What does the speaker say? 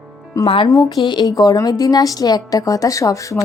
মার মুখে এই গরমের দিন আসলে একটা কথা সবসময়।